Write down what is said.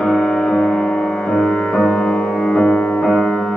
(no speech)